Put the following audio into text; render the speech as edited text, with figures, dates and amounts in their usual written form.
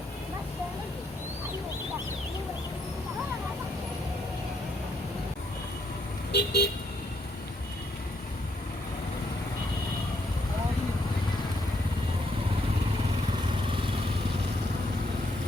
(no speech)